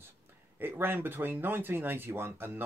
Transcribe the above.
It ran between 1981 and